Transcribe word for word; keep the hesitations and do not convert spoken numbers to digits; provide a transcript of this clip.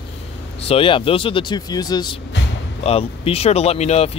So yeah, those are the two fuses. Uh, be sure to let me know if you